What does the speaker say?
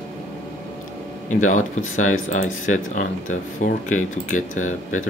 In the output size I set on the 4K to get a better